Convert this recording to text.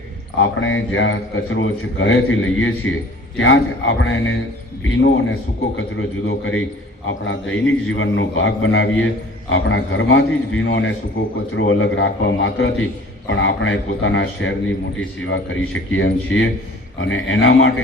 આપણે જ્યાં કચરો ઘરેથી લઈએ છીએ ત્યાં જ આપણે એને ભીનો અને સૂકો કચરો જુદો કરી આપણા દૈનિક જીવનનો ભાગ બનાવીએ. આપણા ઘરમાંથી જ ભીનો અને સૂકો કચરો અલગ રાખવા માત્રથી પણ આપણે પોતાના શહેરની મોટી સેવા કરી શકીએ એમ છીએ અને એના માટે.